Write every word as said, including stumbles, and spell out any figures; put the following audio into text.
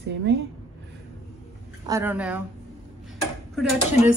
See me? I don't know. Production is